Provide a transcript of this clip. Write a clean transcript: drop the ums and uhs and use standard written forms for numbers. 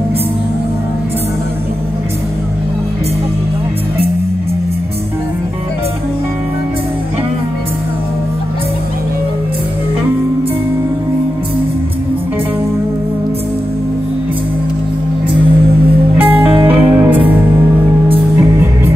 (no speech)